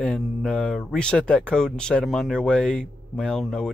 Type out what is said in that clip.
And reset that code and set them on their way? Well, no, it